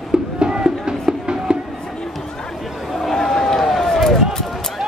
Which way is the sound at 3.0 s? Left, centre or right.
Centre.